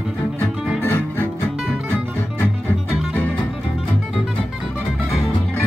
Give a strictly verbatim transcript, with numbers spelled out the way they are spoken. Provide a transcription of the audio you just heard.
(no speech)